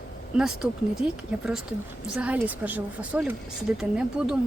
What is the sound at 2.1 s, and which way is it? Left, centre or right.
Speech, centre.